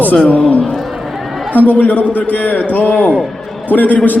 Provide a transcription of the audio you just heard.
없어요. 한 곡을 여러분들께 더 보내드리고 싶.